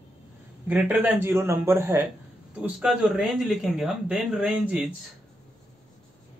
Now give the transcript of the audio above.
Greater than 0 number है, तो उसका जो रेंज लिखेंगे हम, then range is.